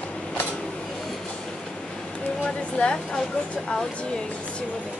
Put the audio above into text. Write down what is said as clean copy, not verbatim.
With what is left, I'll go to Aldi and see what they